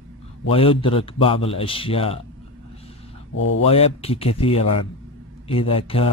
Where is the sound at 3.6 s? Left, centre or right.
Centre.